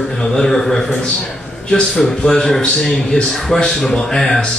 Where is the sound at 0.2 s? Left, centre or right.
Centre.